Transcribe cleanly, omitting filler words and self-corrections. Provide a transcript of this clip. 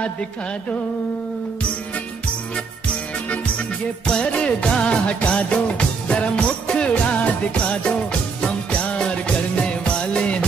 दिखा दो, ये पर्दा हटा दो, जरा मुखड़ा दिखा दो, हम प्यार करने वाले हैं।